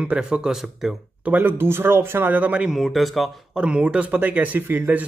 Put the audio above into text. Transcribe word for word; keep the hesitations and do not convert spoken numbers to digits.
Prefer कर सकते हो। तो भाई लोग दूसरा ऑप्शन आ जाता है हमारी मोटर्स का, और मोटर्स पता है एक ऐसी फील्ड है।